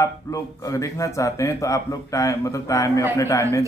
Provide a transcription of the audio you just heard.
आप लोग अगर देखना चाहते हैं तो आप लोग टाइम में अपने टाइम में।